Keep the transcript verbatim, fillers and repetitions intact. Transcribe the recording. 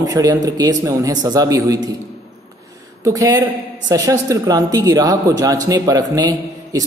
षड्यंत्र केस में उन्हें सजा भी हुई थी। तो खैर, सशस्त्र क्रांति की राह को जांचने परखने, इस।